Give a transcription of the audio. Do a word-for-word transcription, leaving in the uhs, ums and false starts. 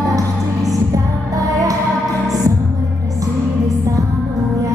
Дождись, пятая, самой красивой стану я.